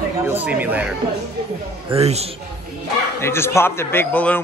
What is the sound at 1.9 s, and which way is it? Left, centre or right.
Speech, centre.